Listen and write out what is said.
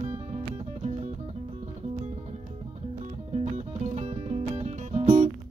(no speech)